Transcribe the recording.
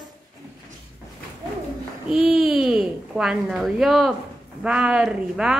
I quan el llop va arribar,